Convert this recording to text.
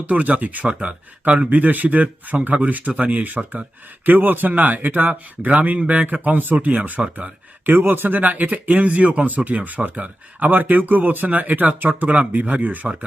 আন্তর্জাতিক সরকার, কারণ বিদেশিদের সংখ্যাগরিষ্ঠতা নিয়ে এই সরকার। কেউ বলছেন না এটা গ্রামীণ ব্যাংক কনসোর্টিয়াম সরকার, কেউ বলছেন যে না এটা এনজিও কনসোর্টিয়াম সরকার, আবার কেউ কেউ বলছেন না এটা চট্টগ্রাম বিভাগীয় সরকার।